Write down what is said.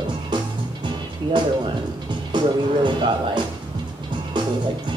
The other one where we really thought like it was like.